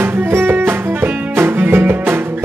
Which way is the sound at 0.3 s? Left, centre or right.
Right.